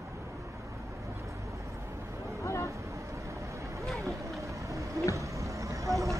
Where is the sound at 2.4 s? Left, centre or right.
Left.